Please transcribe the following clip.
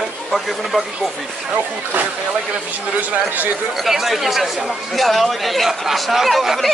Pak even een bakje koffie. Heel goed, ga je lekker even in de rustruimte zitten. Dag 79. Ja, ik zou toch even een